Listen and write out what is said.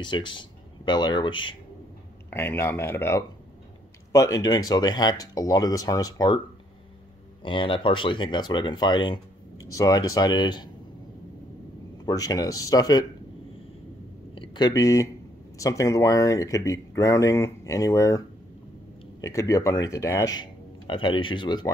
Belair, which I am not mad about. But in doing so, they hacked a lot of this harness apart, and I partially think that's what I've been fighting. So I decided we're just going to stuff it. It could be something with the wiring, it could be grounding anywhere, it could be up underneath the dash. I've had issues with